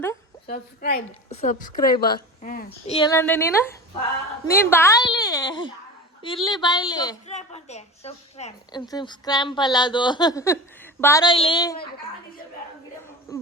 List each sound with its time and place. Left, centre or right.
0.4 s a woman's voice: left